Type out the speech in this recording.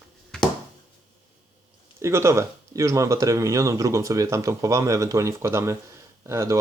I gotowe. Już mamy baterię wymienioną, drugą sobie tamtą chowamy, ewentualnie wkładamy do